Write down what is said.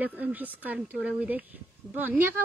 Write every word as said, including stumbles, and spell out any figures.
مشي سقارن تورا ويداك. Bon نيغا.